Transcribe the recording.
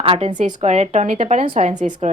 8 ইঞ্চি স্কোয়ারেরটাও নিতে পারেন, 6 ইঞ্চি স্কোয়ার।